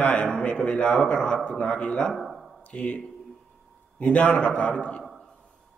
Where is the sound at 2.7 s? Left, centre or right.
Left.